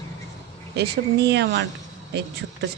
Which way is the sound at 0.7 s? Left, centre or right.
Right.